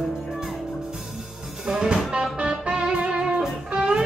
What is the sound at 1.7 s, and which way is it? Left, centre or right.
Music, centre.